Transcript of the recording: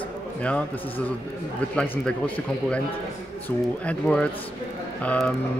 Ja, das ist also, wird langsam der größte Konkurrent zu AdWords.